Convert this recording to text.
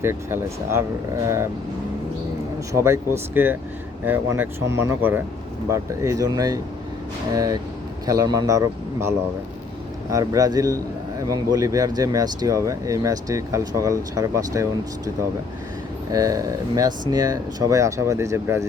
Effect ফেলেছে। আর সবাই কোচকে অনেক সম্মানও করে, বাট এই জন্যই খেলার মানটা আরও ভালো হবে। আর ব্রাজিল এবং বলিভিয়ার যে ম্যাচটি হবে, এই ম্যাচটি কাল সকাল 5:30টায় অনুষ্ঠিত হবে। ম্যাচ নিয়ে সবাই আশাবাদী যে ব্রাজিল।